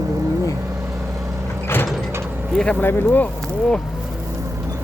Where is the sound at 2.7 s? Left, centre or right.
Left.